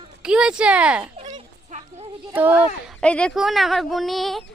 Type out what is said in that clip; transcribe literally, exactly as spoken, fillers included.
কি হয়েছে? তো এই দেখুন আমার বুনি।